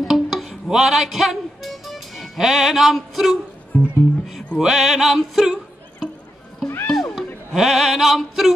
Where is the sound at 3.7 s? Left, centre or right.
Left.